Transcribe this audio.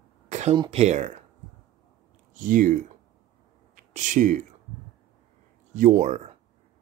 Compare you to your.